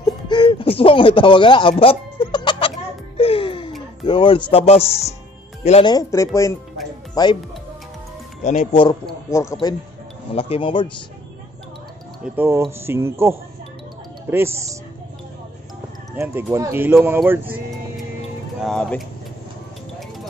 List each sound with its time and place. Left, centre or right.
0.0 s a sound: centre
3.2 s music: left
4.0 s speech: left
8.5 s speech: left
9.3 s speech: centre
12.4 s speech: centre
16.2 s speech: centre